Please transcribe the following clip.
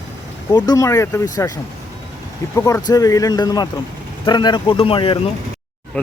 കൊടുമഴയത്തെ വിശേഷം. ഇപ്പോൾ കുറച്ച് വെയിലുണ്ടെന്ന് മാത്രം. ഇത്ര നേരം കൊടുമഴയായിരുന്നു.